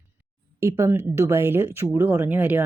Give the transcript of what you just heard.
ഇപ്പം ദുബായിൽ ചൂട് കുറഞ്ഞു വരികയാണ്.